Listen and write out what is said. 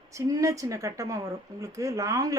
சின்ன சின்ன கட்டமாக வரும். உங்களுக்கு லாங்கில்.